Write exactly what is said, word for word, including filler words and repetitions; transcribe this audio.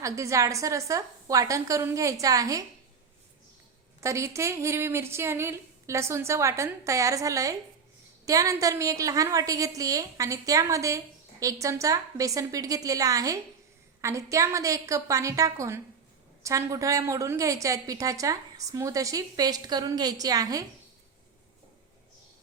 अगदी जाडसर असं वाटण करून घ्यायचं आहे. तर इथे हिरवी मिरची आणि लसूणचं वाटण तयार झालं आहे. त्यानंतर मी एक लहान वाटी घेतली आहे आणि त्यामध्ये एक चमचा बेसन पीठ घेतलेला आहे आणि त्यामध्ये एक कप पाणी टाकून छान गुठळ्या मोडून घ्यायच्या आहेत पिठाच्या, स्मूथ अशी पेस्ट करून घ्यायची आहे.